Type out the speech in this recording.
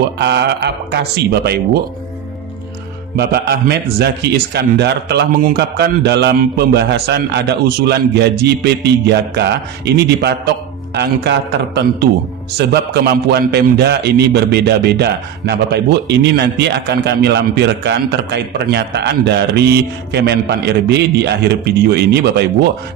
Apkasi Bapak Ibu. Bapak Ahmed Zaki Iskandar telah mengungkapkan dalam pembahasan ada usulan gaji P3K ini dipatok angka tertentu sebab kemampuan Pemda ini berbeda-beda. Nah Bapak Ibu, ini nanti akan kami lampirkan terkait pernyataan dari Kemenpan RB di akhir video ini Bapak Ibu.